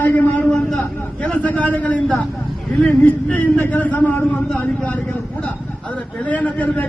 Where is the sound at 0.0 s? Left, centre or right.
Left.